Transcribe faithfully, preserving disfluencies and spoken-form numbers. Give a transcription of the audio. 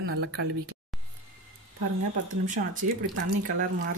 நல்லா கழுவிக்கலாம். பாருங்கள், பத்து நிமிஷம் ஆச்சு. இப்படி தண்ணி கலர் மாறி.